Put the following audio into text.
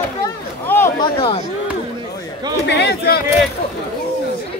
Oh my God. Keep your hands up.